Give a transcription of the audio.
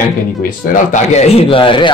Anche di questo, in realtà, che è il